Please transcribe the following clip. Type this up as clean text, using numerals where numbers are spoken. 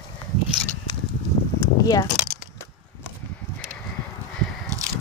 Yeah.